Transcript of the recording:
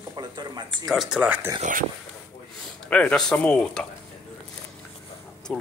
Tästä lähtee taas. Ei tässä muuta.